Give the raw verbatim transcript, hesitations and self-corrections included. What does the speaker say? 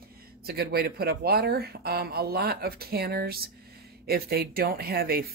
It's a good way to put up water. Um, a lot of canners, if they don't have a